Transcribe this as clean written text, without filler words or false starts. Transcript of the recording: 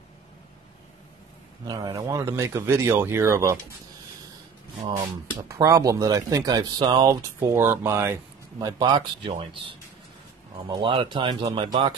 Alright, I wanted to make a video here of a problem that I think I've solved for my box joints. A lot of times on my box